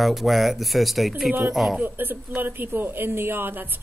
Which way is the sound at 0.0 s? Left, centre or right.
Centre.